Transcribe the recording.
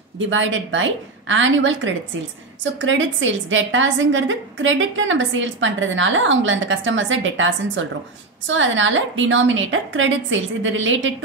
Divided by annual credit sales. So credit sales, டெட்டாஸுங்கிறது கிரெடிட்ல நம்ம sales பண்ணுறதுனால அவங்கள அந்த கஸ்டமர்ஸை டெட்டாஸ்ன்னு சொல்கிறோம். ஸோ அதனால denominator credit sales. இது ரிலேட்டட்.